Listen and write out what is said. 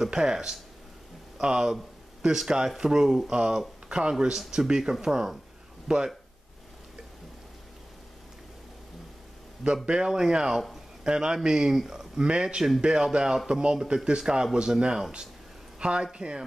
To pass this guy through Congress to be confirmed. But the bailing out, and I mean Manchin bailed out the moment that this guy was announced. Heitkamp